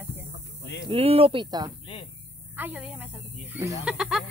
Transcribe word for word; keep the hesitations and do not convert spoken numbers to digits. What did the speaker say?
Lupita. Ay, yo dije me salvé.